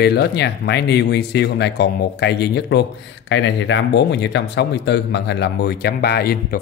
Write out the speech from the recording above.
Plus nha, máy new nguyên siêu, hôm nay còn một cây duy nhất luôn. Cây này thì RAM 4 và nhớ trong 64, màn hình là 10.3 inch, độ.